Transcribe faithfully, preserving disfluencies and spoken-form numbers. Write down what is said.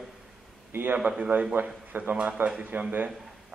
Y a partir de ahí pues se toma esta decisión de